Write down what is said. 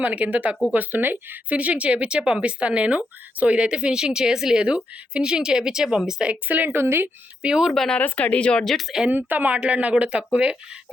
మనకి ఎంత తక్కువకి వస్తున్నాయి. ఫినిషింగ్ చేపించే పంపిస్తాను నేను. సో ఇదైతే ఫినిషింగ్ చేసి లేదు, ఫినిషింగ్ చేపించే పంపిస్తాను. ఎక్సలెంట్ ఉంది. Pure Banaras khadi georgettes. ఎంత మాట్లాడినా కూడా తక్కువే.